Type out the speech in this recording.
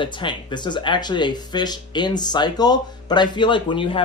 The tank. This is actually a fish in cycle, but I feel like when you have